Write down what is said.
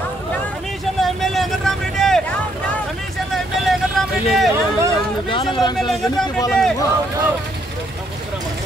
కమిషన్ల ఎమ్మెల్యే వెంకట్రామరెడ్డి, కమిషన్ల ఎమ్మెల్యే వెంకట్రామరెడ్డి, కమిషన్ల ఎమ్మెల్యే వెంకట్రామరెడ్డి.